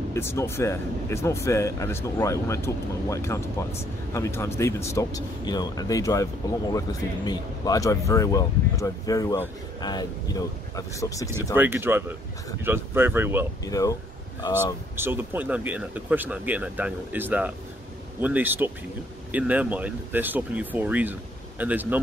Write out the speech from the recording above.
It's not fair. It's not fair and it's not right. When I talk to my white counterparts, how many times they've been stopped, you know, and they drive a lot more recklessly than me. Like, I drive very well. I drive very well. And, you know, I've been stopped 16 times. He's a very good driver. He drives very, very well. You know? So the point that I'm getting at, the question that I'm getting at, Daniel, is that when they stop you, in their mind, they're stopping you for a reason. And there's